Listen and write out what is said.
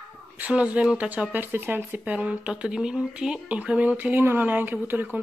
Sono svenuta, cioè ho perso i sensi per un tot di minuti. In quei minuti lì non ho neanche avuto le